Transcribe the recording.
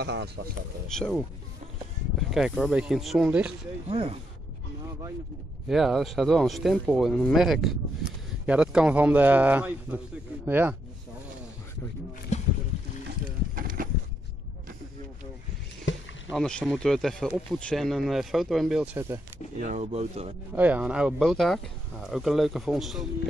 Zo. Even kijken hoor, een beetje in het zonlicht. Oh ja. Ja, er staat wel een stempel en een merk. Ja, dat kan van de... Ja. Anders dan moeten we het even oppoetsen en een foto in beeld zetten. Ja, oude boothaak. Oh ja, een oude boothaak. Nou, ook een leuke vondst.